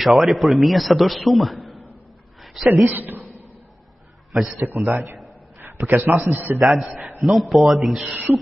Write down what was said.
Ore por mim, essa dor suma. Isso é lícito, mas é secundário. Porque as nossas necessidades não podem